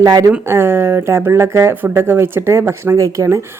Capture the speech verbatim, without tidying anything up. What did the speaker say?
എല്ലാവരും ടേബിളിലൊക്കെ ഫുഡൊക്കെ വെച്ചിട്ട് ഭക്ഷണം കഴിക്കുകയാണ്.